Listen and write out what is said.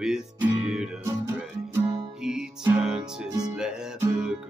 With beard of gray, he turns his leather.